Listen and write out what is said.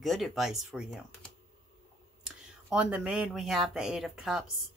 Good advice for you. On the moon, we have the Eight of Cups.